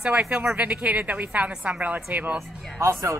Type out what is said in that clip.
So I feel more vindicated that we found the Sunbrella table. Yes. Also,